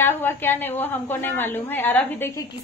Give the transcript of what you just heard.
क्या हुआ क्या नहीं वो हमको नहीं मालूम है। और अभी देखिए।